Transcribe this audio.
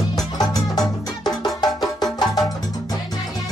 (no speech)